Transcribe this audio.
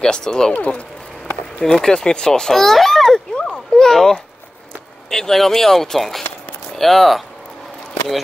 Ezt az autót. Lukas, mit szólsz hozzá? Jó. Jó? Itt meg a mi autónk. Ja. Most.